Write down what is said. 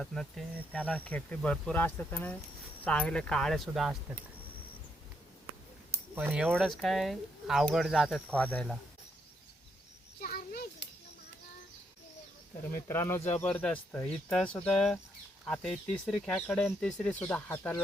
ना ते त्याला खेकडे भरपूर असतात आणि चांगले काळे सुद्धा असतात, पण एवढंच काय अवघड जातात खोदायला. तर मित्रांनो, जबरदस्त इथं सुद्धा आता ही तिसरी खेकडे आणि तिसरी सुद्धा हाताला.